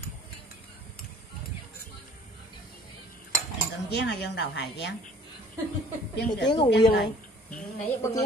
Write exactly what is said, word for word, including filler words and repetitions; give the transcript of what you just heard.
Anh cần chén hay dân đầu hai chén. Chén còn nguyên này. Nãy.